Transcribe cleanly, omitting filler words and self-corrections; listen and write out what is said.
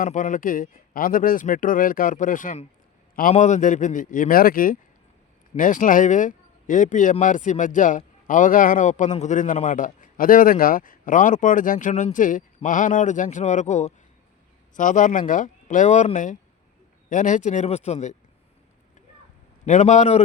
పనులకి Andhra Pradesh metro rail corporation ఆమోదం తెలిపింది. ఈ మేరకి నేషనల్ హైవే APMRC మధ్య అవగాహన ఒప్పందం కుదిరిందనమాట. అదేవిధంగా రామవరప్పాడు జంక్షన్ నుంచి మహానాడు జంక్షన్ వరకు సాధారణంగా ఫ్లైఓవర్ని NH నిర్మిస్తుంది. నిడమానూరు.